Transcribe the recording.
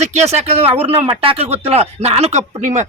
Case ಹಾಕೋದು ಅವ್ರನ್ನ ಮಟ್ಟ ಹಾಕೋದು ಗೊತ್ತಿಲ್ಲ. ನಾನು ಕಪ್ ನಿಮ್ಮ.